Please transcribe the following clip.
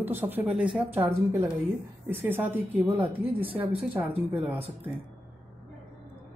तो सबसे पहले इसे आप चार्जिंग पे लगाइए। इसके साथ एक केबल आती है जिससे आप इसे चार्जिंग पे लगा सकते हैं।